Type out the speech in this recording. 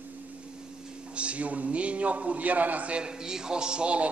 Si un niño pudiera nacer hijo solo.